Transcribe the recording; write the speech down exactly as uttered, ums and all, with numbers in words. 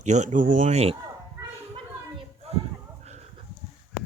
เยอะด้วย